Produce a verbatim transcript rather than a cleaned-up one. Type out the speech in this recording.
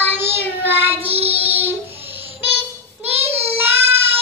রাজিম। বিসমিল্লাহির।